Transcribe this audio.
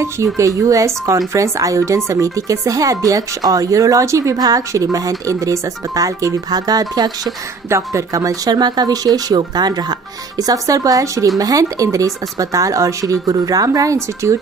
UKUS conference आयोजन समिति के सह अध्यक्ष और यूरोलॉजी विभाग श्री महंत इंद्रेश अस्पताल के विभागाध्यक्ष डॉक्टर कमल शर्मा का विशेष योगदान रहा। इस अवसर पर श्री महंत इंद्रेश अस्पताल और श्री गुरु राम राय इंस्टीट्यूट।